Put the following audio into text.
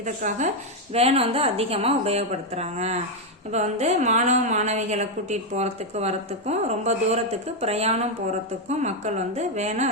இதுக்காக வேனை வந்து அதிகமாக உபயோகப்படுத்துகிறாங்க. இப்போ வந்து மாணவ மாணவிகளை கூட்டிகிட்டு போகிறதுக்கு வரத்துக்கும் ரொம்ப தூரத்துக்கு பிரயாணம் போகிறதுக்கும் மக்கள் வந்து வேனை.